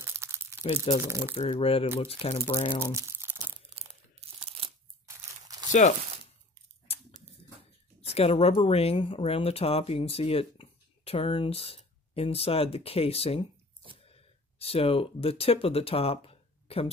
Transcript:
It doesn't look very red. It looks kind of brown. So, it's got a rubber ring around the top. You can see it turns inside the casing. So the tip of the top comes